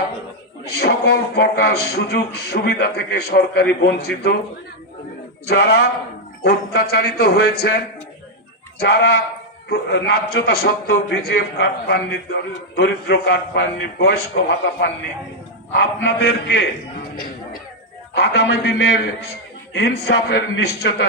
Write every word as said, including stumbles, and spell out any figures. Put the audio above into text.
সকল প্রকার সুযোগ সুবিধা থেকে সরকারি বঞ্চিত, যারা অত্যাচারিত হয়েছেন, যারা ন্যায্যতা সত্ত্বেও ভিজিএফ কার্ড পাননি, দরিদ্র কার্ড পাননি, বয়স্ক ভাতা পাননি, আপনাদেরকে আগামী দিনের ইনসাফের নিশ্চয়তা।